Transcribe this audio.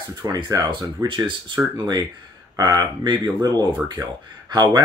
Of 20,000, which is certainly maybe a little overkill. However,